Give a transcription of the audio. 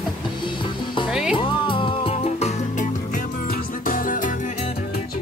Ready?